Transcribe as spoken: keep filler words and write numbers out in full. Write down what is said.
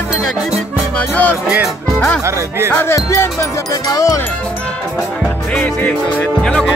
Que aquí mi, mi mayor. ¿Ah? Arrepiéntanse, pecadores. Sí, sí. Ya lo